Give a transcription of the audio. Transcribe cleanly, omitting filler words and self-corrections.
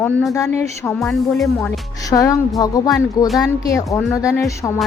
অন্নদানের সমান বলে মনে। স্বয়ং ভগবান গোদানকে অন্নদানের সমান।